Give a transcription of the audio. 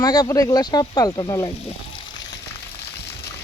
কাপড় এগুলো সব পাল্টানো লাগবে।